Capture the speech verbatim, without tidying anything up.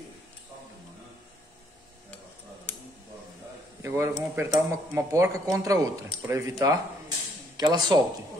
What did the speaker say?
E agora vamos apertar uma, uma porca contra a outra, para evitar que ela solte.